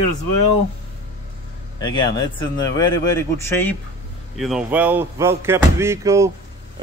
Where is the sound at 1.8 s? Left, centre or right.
Centre.